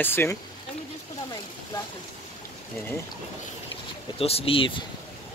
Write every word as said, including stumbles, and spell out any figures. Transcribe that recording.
Swim. Let me just put on my glasses. Yeah. Let us leave.